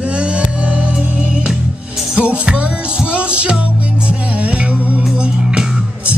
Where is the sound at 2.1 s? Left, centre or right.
Right.